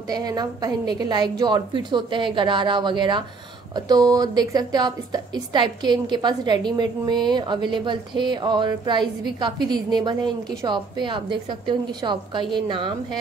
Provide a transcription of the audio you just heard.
होते हैं ना पहनने के लायक, जो आउटफिट्स होते हैं गरारा वगैरह, तो देख सकते हो आप इस टाइप के इनके पास रेडीमेड में अवेलेबल थे और प्राइस भी काफ़ी रीजनेबल है इनकी शॉप पे। आप देख सकते हो इनकी शॉप का ये नाम है।